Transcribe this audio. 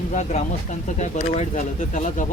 समजा ग्रामस्थांचं काय बरं वाईट झालं तर त्याला जबाब.